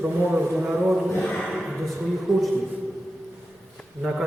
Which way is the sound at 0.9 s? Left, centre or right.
Centre.